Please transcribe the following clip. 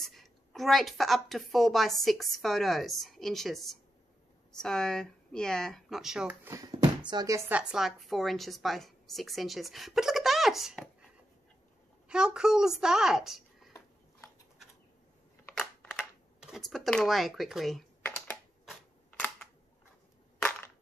Great for up to 4 by 6 photos, inches. So, yeah, not sure. So I guess that's like 4 inches by 6 inches. But look at that! How cool is that? Let's put them away quickly.